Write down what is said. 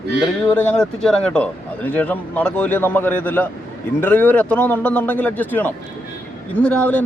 Interview വരെ ഞങ്ങൾ എത്തിച്ചേരാം കേട്ടോ. അതിനുശേഷം നടക്കുമില്ലേ നമുക്കറിയത്തില്ല. ഇന്റർവ്യൂ വരെ എത്തണമെന്നുണ്ടെന്നുണ്ടെങ്കിൽ അഡ്ജസ്റ്റ് ചെയ്യണം. ഇന്ന് രാവിലെ.